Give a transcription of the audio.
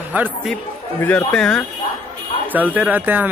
हर ship गुजरते हैं, चलते रहते हैं।